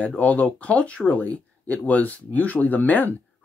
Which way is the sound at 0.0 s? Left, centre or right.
Left.